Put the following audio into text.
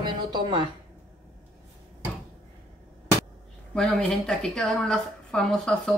Minuto más. Bueno, mi gente, aquí quedaron las famosas sopas.